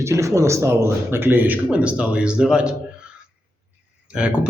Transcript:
Телефона ставили наклеєчку, ми не стали її здирати. Купили.